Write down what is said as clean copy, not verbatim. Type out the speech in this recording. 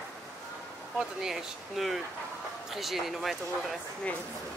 Hoort het niet eens. Nee. Geen zin in om mij te horen. Nee.